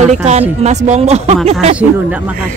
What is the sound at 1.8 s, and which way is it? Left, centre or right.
Speech, centre.